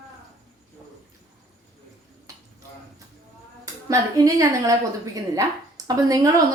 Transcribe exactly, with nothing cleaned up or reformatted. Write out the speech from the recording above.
മതി, ഇനി ഞാൻ നിങ്ങളെ കൊതിപ്പിക്കുന്നില്ല. അപ്പം നിങ്ങളും ഒന്ന്.